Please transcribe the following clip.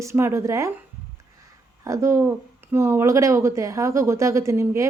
ಮಾಡಿದ್ರೆ ಅದು ಒಳಗಡೆ ಹೋಗುತ್ತೆ, ಆಗ ಗೊತ್ತಾಗುತ್ತೆ ನಿಮಗೆ.